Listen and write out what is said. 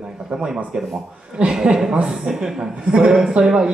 ない方もいますけども、ありがとうございます。それは。